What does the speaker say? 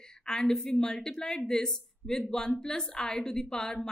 And if we multiply this with 1 plus I to the power